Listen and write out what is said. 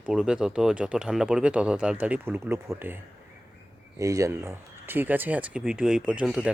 পড়বে তত, যত ঠান্ডা পড়বে তত তাড়াতাড়ি ফুলগুলো ফোটে, এই জন্য। ঠিক আছে, আজকে ভিডিও এই পর্যন্ত।